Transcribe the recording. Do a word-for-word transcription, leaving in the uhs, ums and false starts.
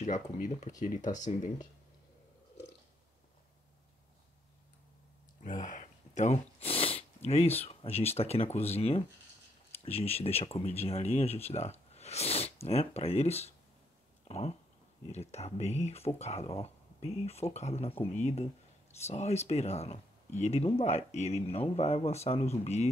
A comida, porque ele tá sem dente. Ah, então, é isso. A gente tá aqui na cozinha. A gente deixa a comidinha ali, a gente dá, né, pra eles. Ó, ele tá bem focado, ó. Bem focado na comida, só esperando. E ele não vai, ele não vai avançar no zumbi.